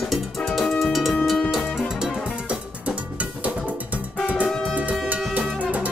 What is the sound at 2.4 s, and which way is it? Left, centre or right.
Cowbell, right.